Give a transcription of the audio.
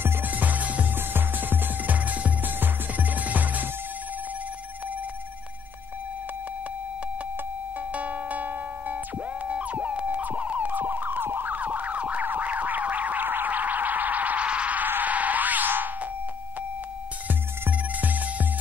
(no speech)